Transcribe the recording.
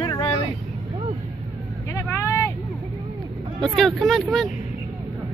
Get it, Riley. Get it, Riley. Let's go. Come on, come on.